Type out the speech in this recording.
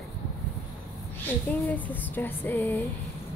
I think this is just a